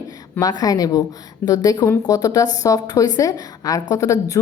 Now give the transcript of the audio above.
মাখায় নেব। তো দেখুন কতটা সফট হয়েছে আর কতটা।